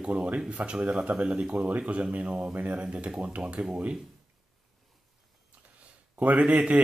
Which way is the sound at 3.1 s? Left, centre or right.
Centre.